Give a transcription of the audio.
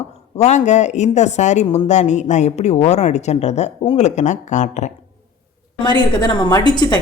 வாங்க, இந்த சாரீ முந்தானி நான் எப்படி ஓரம் அடித்தேன்றதை உங்களுக்கு நான் காட்டுறேன். மாதிரி இருக்கிறத நம்ம மடித்து.